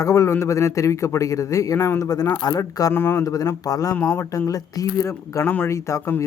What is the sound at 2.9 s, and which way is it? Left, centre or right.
Speech, left.